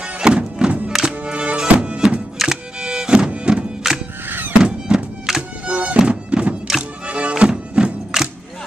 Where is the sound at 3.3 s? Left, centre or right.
Right.